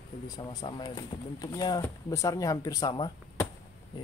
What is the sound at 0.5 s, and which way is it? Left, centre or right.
Speech, centre.